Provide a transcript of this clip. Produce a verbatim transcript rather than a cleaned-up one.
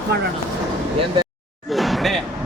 ಮಾಡೋಣ. ಏನ್?